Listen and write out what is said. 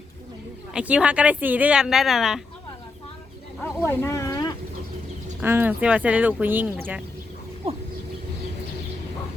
ไอคิวฮักก็ได้4 เดือนได้แล้วนะ เอาอวยนะ เออสิว่าจะได้ลูกผู้หญิงบ่จ๊ะ